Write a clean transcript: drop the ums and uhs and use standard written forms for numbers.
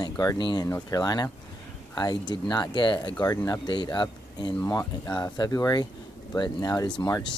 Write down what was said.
Gardening in North Carolina. I did not get a garden update up in February, but now it is March.